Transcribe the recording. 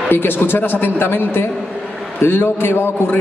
Y que escucharas atentamente lo que va a ocurrir.